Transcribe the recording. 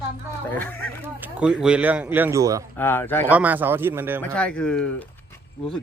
คุยเรื่องอยู่เหรอ อ่าใช่ครับ ผมก็มาเสาร์อาทิตย์เหมือนเดิมครับ ไม่ใช่คือรู้สึก